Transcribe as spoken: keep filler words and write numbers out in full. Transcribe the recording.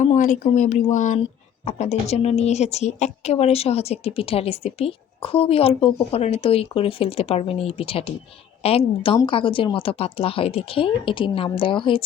আসসালামু আলাইকুম এভরিওয়ান, আপনাদের জন্য নিয়ে এসেছি একেবারে সহজ একটি পিঠার রেসিপি। খুবই অল্প উপকরণে তৈরি করে ফেলতে পারবেন এই পিঠাটি। একদম কাগজের মতো পাতলা হয় দেখে এটির নাম দেওয়া হয়েছে।